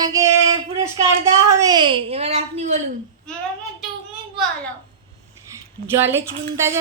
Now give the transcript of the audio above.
আপনাকে পুরস্কার দেওয়া হবে। এবার আপনি বলুন। তুমি বলো। জলে চুনতা।